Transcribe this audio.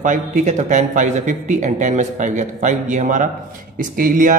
5, ठीक है। तो 10 5 50 एंड 10 में से 5 गया तो 5, ये हमारा इसके लिए।